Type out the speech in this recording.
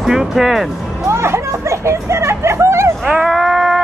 Two pins. Oh, I don't think he's gonna do it.